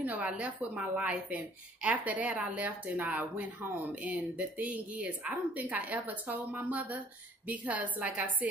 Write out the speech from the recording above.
I left with my life, and after that I left and I went home. And the thing is, I don't think I ever told my mother because, like I said,